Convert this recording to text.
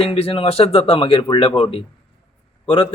बिसींग अशेंच जाता मागीर फुडल्या फावटी परत.